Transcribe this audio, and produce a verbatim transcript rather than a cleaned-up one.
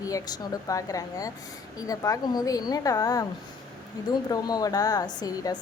ரியாக்ஷனோடு பார்க்குறாங்க. இதை பார்க்கும்போது என்னடா இதுவும் ப்ரோமோவாடா, சரிடா.